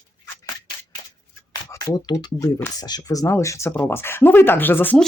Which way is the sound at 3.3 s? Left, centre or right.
Left.